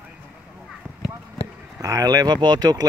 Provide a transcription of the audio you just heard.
Vai, leva a bola ao teu colega.